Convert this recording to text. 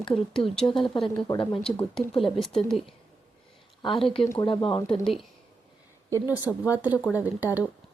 వృత్తి ఉద్యోగాల పరంగా కూడా మంచి గుర్తింపు లభిస్తుంది. ఆరోగ్యం కూడా బాగుంటుంది. ఎన్నో శుభవార్తలు కూడా వింటారు.